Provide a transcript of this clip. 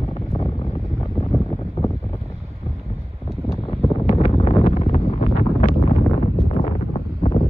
(no speech)